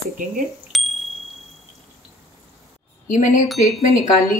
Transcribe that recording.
सेकेंगे। ये मैंने एक प्लेट में निकाल ली।